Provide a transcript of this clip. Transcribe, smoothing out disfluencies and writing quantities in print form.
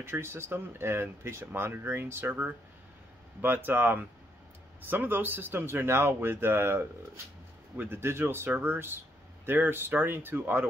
System and patient monitoring server. But some of those systems are now with the digital servers, they're starting to auto.